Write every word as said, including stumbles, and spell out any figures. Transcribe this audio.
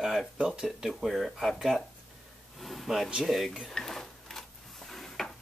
I've built it to where I've got my jig.